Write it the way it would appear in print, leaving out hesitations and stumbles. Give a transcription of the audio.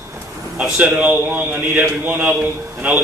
I've said it all along, I need every one of them, and I look